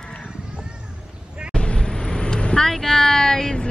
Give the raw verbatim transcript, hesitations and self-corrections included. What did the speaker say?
Hi guys.